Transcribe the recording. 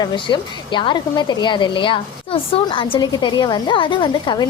விஷயம் யாருக்குமே தெரியாது இல்லையா? ஸோ சூன் அஞ்சலிக்கு தெரிய வந்து அது வந்து கவின்.